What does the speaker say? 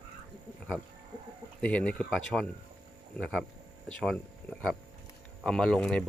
นะครับ ที่เห็นนี่คือปลาช่อน นะครับปลาช่อนนะครับ เอามาลงใน